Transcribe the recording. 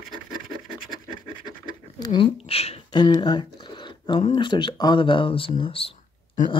H, N, and I. I wonder if there's all the vowels in this. An